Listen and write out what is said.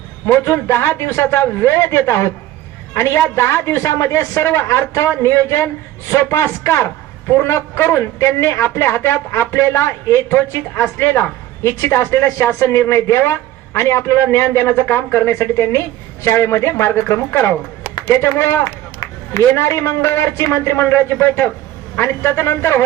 मोजून 10 दिवसाचा वेळ देत आहोत आणि या 10 दिवसामध्ये सर्व अर्थ नियोजन सोपास्कार पूर्ण करून त्यांनी आपल्या हातात आपल्याला यथोचित असलेला, इच्छित असलेला शासन निर्णय द्यावा आणि आपल्याला ज्ञान देण्याचं काम करण्यासाठी त्यांनी शाळेमध्ये मार्गक्रमण करावं. त्याच्यामुळं येणारी मंगळवारची मंत्रिमंडळाची बैठक आणि तदनंतर.